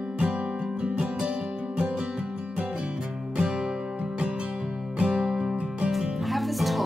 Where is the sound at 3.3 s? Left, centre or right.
Centre.